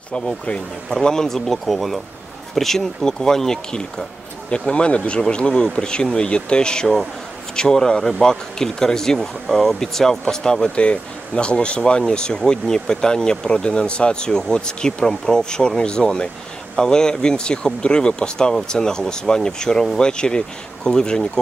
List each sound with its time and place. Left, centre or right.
0.1 s speech: centre